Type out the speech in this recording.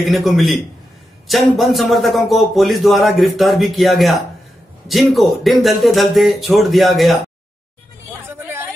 देखने को मिली। चंद बंद समर्थकों को पुलिस द्वारा गिरफ्तार भी किया गया, जिनको दिन ढलते ढलते छोड़ दिया गया।